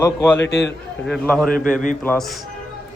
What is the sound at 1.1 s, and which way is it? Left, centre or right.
A man's voice, centre.